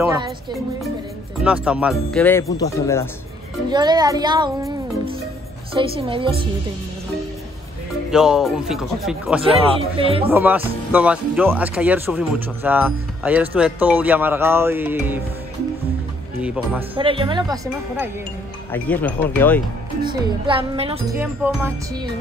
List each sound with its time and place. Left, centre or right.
0.0 s speech: centre
3.6 s speech: centre
8.1 s speech: centre
9.4 s speech: centre
10.3 s speech: centre
16.9 s speech: centre
18.7 s speech: centre
20.0 s speech: centre